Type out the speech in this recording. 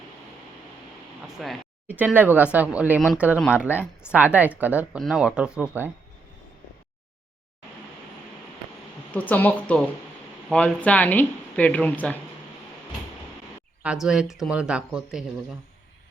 असं आहे. किचनला बघा, असा लेमन कलर मारला आहे. साधा आहे कलर, पण ना वॉटरप्रूफ आहे. तो चमकतो हॉलचा आणि बेडरूमचा. बाजू आहे ते तुम्हाला दाखवते. हे बघा.